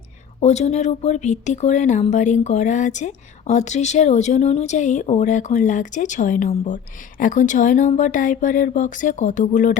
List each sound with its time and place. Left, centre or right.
0.4 s speech: left